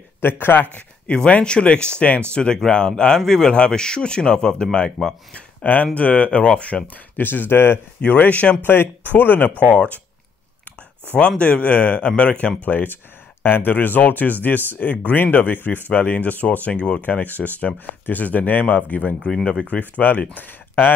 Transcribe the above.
The crack eventually extends to the ground, and we will have a shooting off of the magma and eruption. This is the Eurasian plate pulling apart from the American plate, and the result is this Grindavik Rift Valley in the Svartsengi volcanic system. This is the name I've given, Grindavik Rift Valley.